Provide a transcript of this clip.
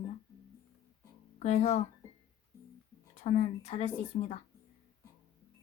그래서 저는 잘할 수 있습니다.